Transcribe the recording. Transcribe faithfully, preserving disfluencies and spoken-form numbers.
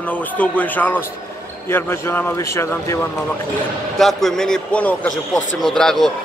Uz tugu i žalost, jer među nama više jedan divan momak nije. Tako je, meni je ponovo, kažem, posebno drago.